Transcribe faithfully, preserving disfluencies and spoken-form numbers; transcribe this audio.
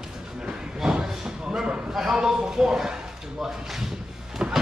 Remember, I held those before. Good luck.